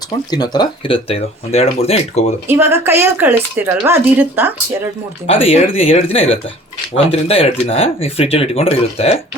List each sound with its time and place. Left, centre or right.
0.3 s speech: centre
2.5 s speech: centre
5.2 s speech: left